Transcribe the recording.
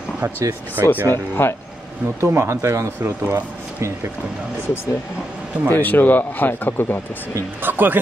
8S って書いてあるのと、まあ、反対側のスロートはスピンエフェクトになってる。そうですね。で、後ろが、はい、かっこよくなってます。かっこよく。